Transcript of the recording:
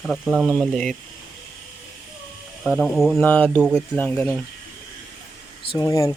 Crack lang na maliit. Parang nadukit lang, ganun. So ngayon,